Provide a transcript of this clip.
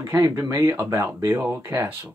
Came to me about Bill Castle.